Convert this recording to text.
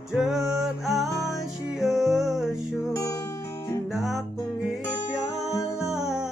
Jut ay siya tinakong ipiala.